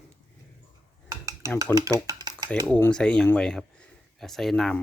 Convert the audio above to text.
ยามฝนตกใส่โอ่งใส่อิหยังไว้ครับ ก็ใส่น้ำ